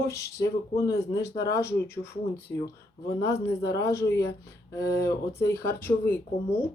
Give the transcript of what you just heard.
Ще виконує знезаражуючу функцію. Вона знезаражує оцей харчовий комок.